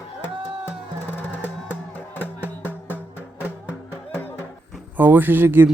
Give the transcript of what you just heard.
অবশেষে কিন্তু।